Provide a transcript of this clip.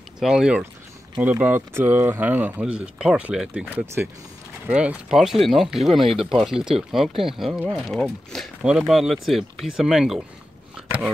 It's all yours. What about, I don't know, what is this? Parsley, I think. Let's see. Right, parsley? No? You're gonna eat the parsley too. Okay. Oh, wow. Oh. What about, let's see, a piece of mango? All